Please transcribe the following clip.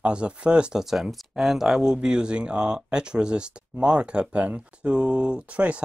as a first attempt, and I will be using a etch resist marker pen to trace